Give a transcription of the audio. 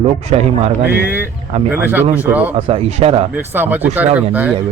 लोकशाही मार्गाने आम्ही गणेश आंदोलन करू, अंकुशराव, असा इशारा मी एक सामाजिक कार्यकर्ता अंकुशराव यांनी आहे. यावेळी.